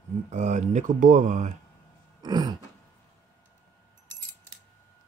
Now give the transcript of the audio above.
Nickel boron.